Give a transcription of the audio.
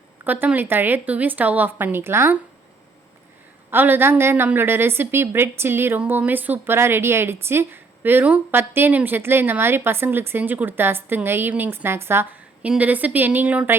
கொத்தமல்லி தழையை தூவி stove off பண்ணிக்கலாம். அவ்வளோதாங்க, நம்மளோட recipe bread chilli ரொம்பவுமே சூப்பராக ரெடி ஆகிடுச்சு. வெறும் 10 நிமிஷத்தில் இந்த மாதிரி பசங்களுக்கு செஞ்சு கொடுத்த அஸ்துங்க ஈவினிங் ஸ்நாக்ஸாக. இந்த ரெசிபியை நீங்களும் ட்ரை